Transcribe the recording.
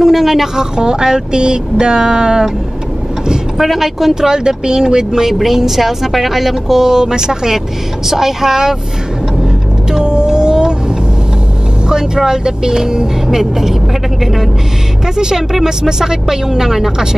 Nung nanganak ako, I'll take the, parang I control the pain with my brain cells na parang alam ko masakit. So, I have to control the pain mentally. Parang ganun. Kasi syempre, mas masakit pa yung nanganak ka.